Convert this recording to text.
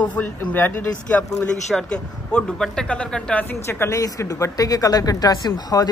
Full embroidery इसकी आपको मिलेगी शर्ट के। और दुपट्टे colour contrasting check कर लें, इसके दुपट्टे के कलर कंट्रास्टिंग बहुत।